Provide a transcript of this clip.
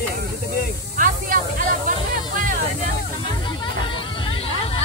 Así, así, a la par no se puede.